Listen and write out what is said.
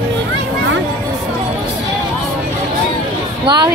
Wow.